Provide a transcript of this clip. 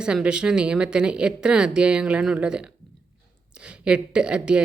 സംരക്ഷണ നിയമത്തിന് എത്ര അധ്യായങ്ങളാണുള്ളത്? 8 അധ്യായം.